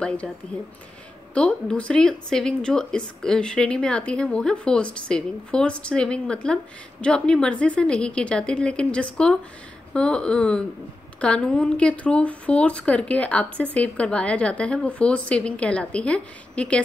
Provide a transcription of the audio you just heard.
पाई जाती हैं। तो दूसरी सेविंग जो इस श्रेणी में आती है वो है forced saving. Forced saving मतलब जो अपनी मर्जी से नहीं की जाती, लेकिन जिसको कानून के थ्रू फोर्स करके आपसे सेव करवाया जाता है, वो फोर्स्ड सेविंग कहलाती है। ये कैसे?